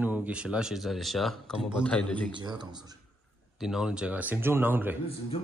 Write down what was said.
ནོར་བུ་གི་ཞལ་ལག་བཞེས་ས་རེད་ཤག་ཀརྨ་པ་མཐའ་ཡས་རྡོ་རྗེ། འདི་ནང་ལ་མཇལ་ཁ་གཟིམ་ཆུང་ནང་རེད།